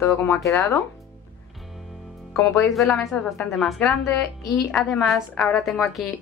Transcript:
Todo como ha quedado. Como podéis ver, la mesa es bastante más grande y además ahora tengo aquí